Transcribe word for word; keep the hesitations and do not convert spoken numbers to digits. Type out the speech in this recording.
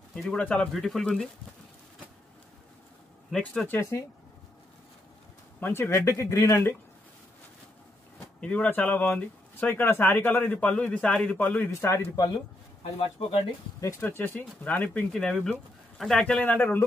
ఇది కూడా చాలా బ్యూటిఫుల్గా ఉంది. నెక్స్ట్ వచ్చేసి మంచి రెడ్కి గ్రీన్ అండి. ఇది కూడా చాలా బాగుంది. సో ఇక్కడ శారీ కలర్, ఇది పళ్ళు, ఇది శారీ, ఇది పళ్ళు, ఇది శారీ, ఇది పళ్ళు, అది మర్చిపోకండి. నెక్స్ట్ వచ్చేసి రాణి pink navy blue. అంటే యాక్చువల్ ఏంటంటే రెండు.